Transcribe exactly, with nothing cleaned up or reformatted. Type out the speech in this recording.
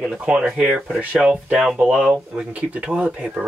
In the corner here, put a shelf down below, and we can keep the toilet paper.